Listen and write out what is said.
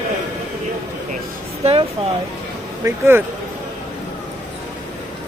Stir fry. Very good.